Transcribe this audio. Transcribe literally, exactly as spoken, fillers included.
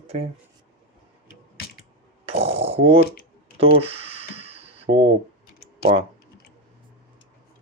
Пхотошопа.